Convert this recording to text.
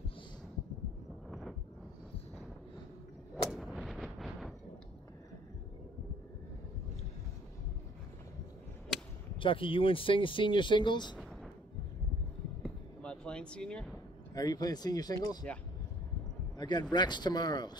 Chucky, you in senior singles? Am I playing senior? Are you playing senior singles? Yeah. I got Rex tomorrow.